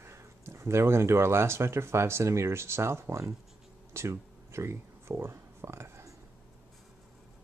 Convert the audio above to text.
From there, we're going to do our last vector, 5 centimeters south. 1, 2, 3, 4, 5.